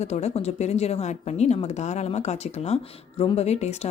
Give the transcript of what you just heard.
கொஞ்சம் பெருஞ்சீரகம் ஆட் பண்ணி நமக்கு தாராளமாக காய்ச்சிக்கலாம். ரொம்பவே டேஸ்ட்டாக.